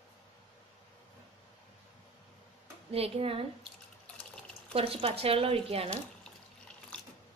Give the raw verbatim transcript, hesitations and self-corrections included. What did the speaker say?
ഇതിലേക്ക് ഞാൻ കുറച്ച് പച്ചവെള്ളം ഒഴിക്കുകയാണ്.